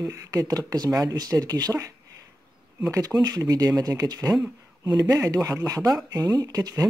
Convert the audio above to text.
كتركز مع الأستاذ كيشرح، ما كتكونش في البداية مثلا كتفهم، ومن بعد واحد اللحظة يعني كتفهم.